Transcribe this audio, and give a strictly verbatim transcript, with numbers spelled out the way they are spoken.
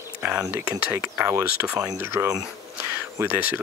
and it can take hours to find the drone. With this, it'll